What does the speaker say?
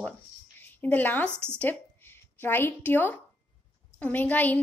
In the last step, write your omega in.